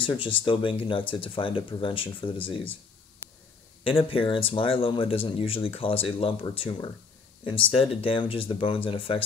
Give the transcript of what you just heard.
Research is still being conducted to find a prevention for the disease. In appearance, myeloma doesn't usually cause a lump or tumor. Instead, it damages the bones and affects